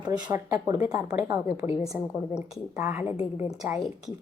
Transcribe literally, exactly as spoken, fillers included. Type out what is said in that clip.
তারপরে সরটা পড়বে, তারপরে কাউকে পরিবেশন করবেন, কি তাহলে দেখবেন চায়ের কী।